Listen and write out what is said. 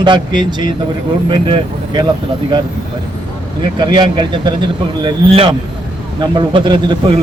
ഉണ്ടാക്കുകയും ചെയ്യുന്ന ഒരു ഗവൺമെൻറ് കേരളത്തിൽ അധികാരത്തിൽ വരും. നിങ്ങൾക്കറിയാൻ, കഴിഞ്ഞ തെരഞ്ഞെടുപ്പുകളിലെല്ലാം നമ്മൾ ഉപതെരഞ്ഞെടുപ്പുകളിൽ.